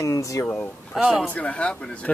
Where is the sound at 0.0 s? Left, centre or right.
Left.